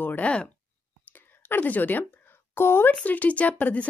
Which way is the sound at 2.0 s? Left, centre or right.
Left.